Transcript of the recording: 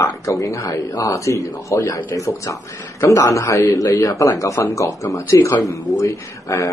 究竟係啊，即係原來可以係幾複雜。咁但係你又不能夠分割噶嘛，即係佢唔會。